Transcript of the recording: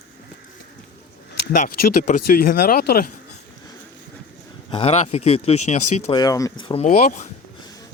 Так, чути, працюють генератори. Графіки відключення світла я вам інформував.